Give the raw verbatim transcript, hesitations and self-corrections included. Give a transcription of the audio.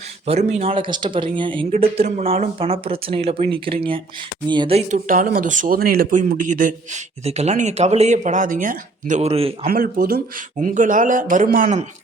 வறுமையினால் கஷ்டப்படுறீங்க, எங்கிட்ட திரும்பினாலும் பணப்பிரச்சனையில் போய் நிற்கிறீங்க, நீ எதை தொட்டாலும் அது சோதனையில் போய் முடியுது. இதுக்கெல்லாம் நீங்கள் கவலையே படாதீங்க. இந்த ஒரு அமல் போதும் உங்களால் வருமானம்.